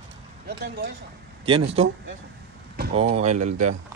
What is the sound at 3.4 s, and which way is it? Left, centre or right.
Speech, right.